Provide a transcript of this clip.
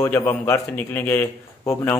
जब हम घर से निकलेंगे वो बनाऊँ।